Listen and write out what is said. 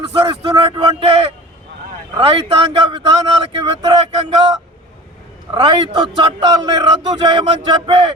అనుసరిస్తున్నటువంటి రైతాంగ విధానాలకి వ్యతిరేకంగా రైతు చట్టాలని రద్దు చేయమని చెప్పి.